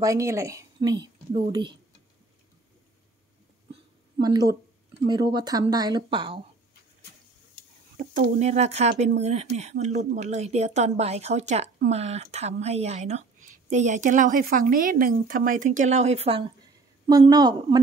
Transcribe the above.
ไว้งี้แหละ นี่ดูดิ มันหลุด ไม่รู้ว่าทำได้หรือเปล่า ประตูเนี่ยราคาเป็นหมื่นนะเนี่ย มันหลุดหมดเลย เดี๋ยวตอนบ่ายเขาจะมาทำให้ยายเนาะ เดี๋ยวยายจะเล่าให้ฟังนิดหนึ่ง ทำไมถึงจะเล่าให้ฟัง เมืองนอกมัน